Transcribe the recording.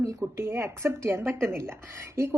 ഈ കുട്ടിയെ അക്സെപ്റ്റ് ചെയ്യാൻ പറ്റുന്നില്ല. ഈ